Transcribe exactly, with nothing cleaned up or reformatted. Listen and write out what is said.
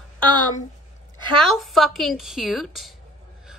Um, how fucking cute.